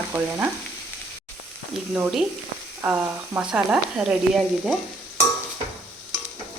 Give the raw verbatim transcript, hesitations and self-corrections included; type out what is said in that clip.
ಮಾಡ್ಕೊಳ್ಳೋಣ. ಈಗ ನೋಡಿ, ಮಸಾಲ ರೆಡಿಯಾಗಿದೆ.